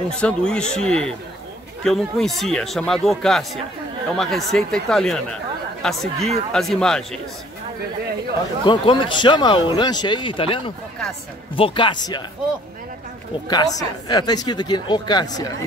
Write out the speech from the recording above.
Um sanduíche que eu não conhecia, chamado Focaccia. É uma receita italiana. A seguir, as imagens. Como é que chama o lanche aí, italiano? Focaccia. Focaccia. Focaccia. É, tá escrito aqui, Focaccia.